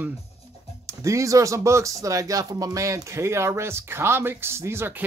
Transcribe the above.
These are some books that I got from my man KRS Comics. These are